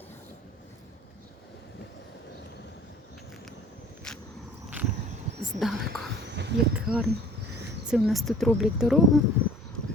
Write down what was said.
Здалеку, як гарно. Це у нас тут роблять дорогу.